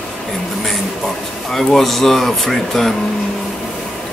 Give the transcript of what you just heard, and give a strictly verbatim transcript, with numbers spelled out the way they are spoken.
in the main part. I was uh, three time.